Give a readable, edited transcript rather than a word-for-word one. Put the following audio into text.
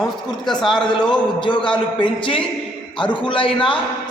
సాంస్కృతిక సారథిలో ఉద్యోగాలు పెంచి అర్హులైన